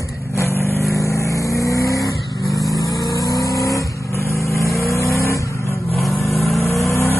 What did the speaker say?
(no speech)